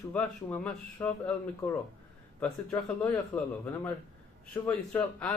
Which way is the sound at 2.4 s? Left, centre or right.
Centre.